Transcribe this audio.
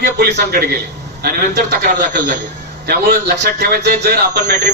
पोलिसांकडे गेले आणि नंतर तक्रार दाखल झाली. त्यामुळे लक्षात ठेवायचंय, जर आपण.